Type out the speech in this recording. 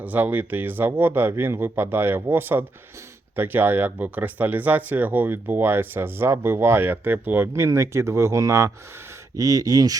Залитий із завода, він випадає в осад. Така якби кристалізація його відбувається, забиває теплообмінники двигуна і інші.